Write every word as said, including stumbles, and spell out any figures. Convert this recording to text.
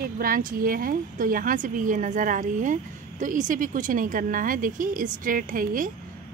एक ब्रांच ये है, तो यहाँ से भी ये नज़र आ रही है, तो इसे भी कुछ नहीं करना है। देखिए स्ट्रेट है ये।